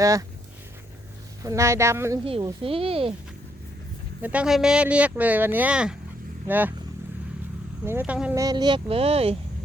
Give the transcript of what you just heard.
คุณนายดำมันหิวสิ ไม่ต้องให้แม่เรียกเลยวันเนี้ยนะ นี่ไม่ต้องให้แม่เรียกเลย